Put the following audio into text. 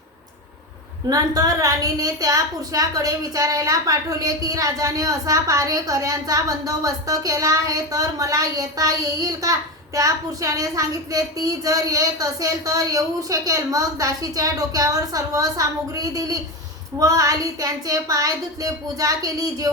नंतर राणीने त्या पुरुषाकडे विचारायला पाठवले की राजाने असा पहारेकऱ्यांचा बंदोबस्त केला आहे, तर मला येता येईल का? त्या पुरुषाने सांगितले, ती जर येत असेल तर येऊ शकेल. मग दासीच्या डोक्यावर सर्व सामुग्री दिली व आली. त्यांचे पाय धुतले, पूजा केली.